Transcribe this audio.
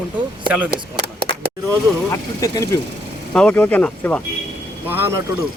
సెలవు తీసుకుంటున్నాను. ఈరోజు అట్లుంటే కనిపించవు. ఓకే ఓకే అన్న శివ. మహానటుడు.